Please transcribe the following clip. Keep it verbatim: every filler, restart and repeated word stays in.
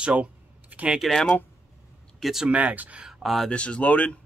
So if you can't get ammo, get some mags. Uh, this is loaded.